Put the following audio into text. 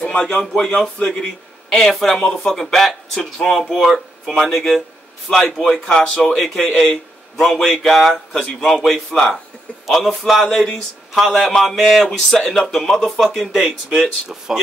For my young boy, Young Fliggity, and for that motherfucking back to the drawing board for my nigga, Fly Boy Kasho, aka Runway Guy, cause he runway fly. All the fly ladies, holla at my man. We setting up the motherfucking dates, bitch. The fuck.